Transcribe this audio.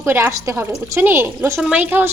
করে আসতে হবে, বুঝছো নি? লোশন মাইখাও।